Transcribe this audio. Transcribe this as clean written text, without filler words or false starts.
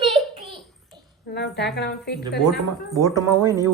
લાવ, ઢાંકણામાં ફિટ કરી. બોટમાં હોય ને એવું.